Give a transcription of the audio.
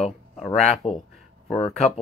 A raffle for a couple.